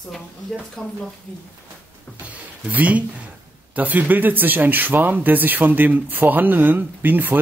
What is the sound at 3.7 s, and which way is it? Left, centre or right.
Speech, centre.